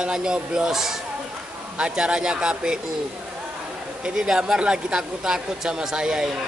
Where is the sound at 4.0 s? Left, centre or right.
Centre.